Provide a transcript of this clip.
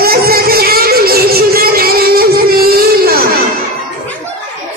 ويستطيعان الاعتماد على نفسهما.